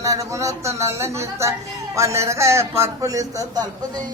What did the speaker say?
నడుములొత్త నల్లని ఇస్తా, వాళ్ళు ఎరగా పరుపులు ఇస్తా, తలుపు.